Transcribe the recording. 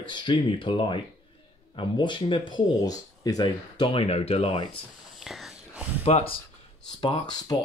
Extremely polite, and washing their paws is a dino delight. But Sparkspot